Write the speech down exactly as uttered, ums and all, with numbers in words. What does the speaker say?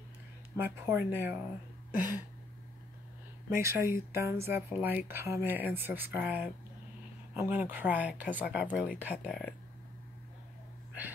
My poor nail. Make sure you thumbs up, like, comment, and subscribe. I'm gonna cry 'cause like I really cut that.